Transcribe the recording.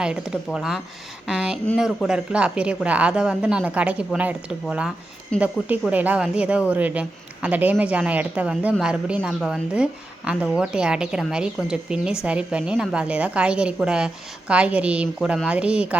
எடுத்துகிட்டு போகலாம். இன்னொரு கூடை இருக்குல்ல, பெரிய கூடை, அதை வந்து நான் கடைக்கு போனால் எடுத்துகிட்டு போகலாம். இந்த குட்டி கூடையெல்லாம் வந்து ஏதோ ஒரு அந்த டேமேஜ் ஆன இடத்த வந்து மறுபடியும் நம்ம வந்து அந்த ஓட்டையை அடைக்கிற மாதிரி கொஞ்சம் பின்னி சரி பண்ணி நம்ம அதில் ஏதாவது காய்கறி கூடை மாதிரி.